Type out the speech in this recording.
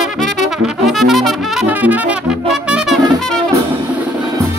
(no speech)